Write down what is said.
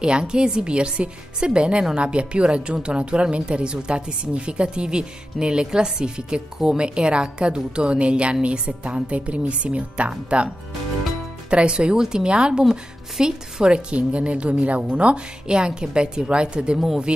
E anche esibirsi, sebbene non abbia più raggiunto naturalmente risultati significativi nelle classifiche come era accaduto negli anni 70 e primissimi 80. Tra i suoi ultimi album, Fit for a King nel 2001 e anche Betty Wright The Movie.